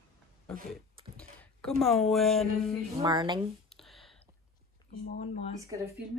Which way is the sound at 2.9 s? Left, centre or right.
Centre.